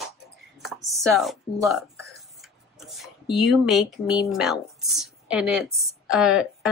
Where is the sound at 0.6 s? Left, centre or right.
Centre.